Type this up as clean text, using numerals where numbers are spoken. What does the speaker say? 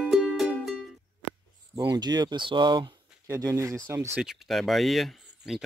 Bom dia, pessoal. Aqui é Dionísio Samba do Sítio Pitaia, Bahia. Vim